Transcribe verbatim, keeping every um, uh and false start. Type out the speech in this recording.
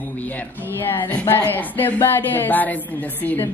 Who we are. Yeah, the baddest, the baddest. The baddest in the city. The.